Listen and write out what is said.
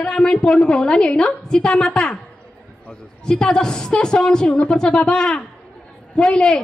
रामायण पढ्नुभयो होला नि होइन? सीता माता, सीता जस्तै सहनशील हुनुपर्छ बाबा। पहिले।